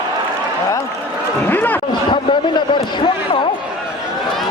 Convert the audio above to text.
সংস্থা মমিনগর 0।